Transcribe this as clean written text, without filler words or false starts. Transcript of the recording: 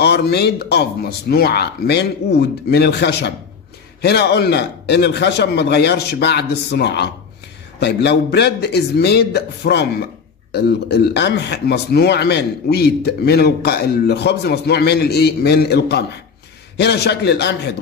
Are made of مصنوعة من wood من الخشب. هنا قلنا ان الخشب ما اتغيرش بعد الصناعة. طيب لو bread is made from، القمح مصنوع من wheat، من الخبز مصنوع من الايه؟ من القمح. هنا شكل القمح.